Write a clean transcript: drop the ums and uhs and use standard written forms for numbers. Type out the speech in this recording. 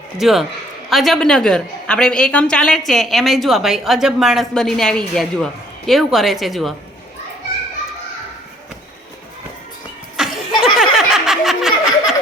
જુઓ, અજબનગર આપણે એકમ ચાલે જ છે, એમાં જુઓ ભાઈ, અજબ માણસ બનીને આવી ગયા. જુઓ કેવું કરે છે, જુઓ.